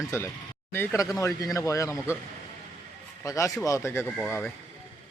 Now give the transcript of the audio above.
മനസ്സിലല്ലേ? ഈ കിടക്കുന്ന വഴിക്ക് ഇങ്ങനെ പോയാൽ നമുക്ക് പ്രകാശ് ഭാഗത്തേക്കൊക്കെ പോകാവേ.